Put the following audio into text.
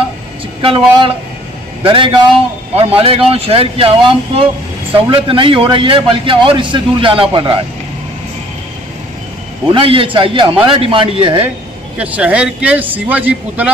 चिक्कलवाड़, दरेगांव और मालेगांव शहर की आवाम को सहूलत नहीं हो रही है, बल्कि और इससे दूर जाना पड़ रहा है। होना ये चाहिए, हमारा डिमांड ये है कि शहर के शिवाजी पुतला